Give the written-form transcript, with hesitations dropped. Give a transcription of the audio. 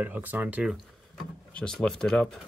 It hooks onto. Just lift it up.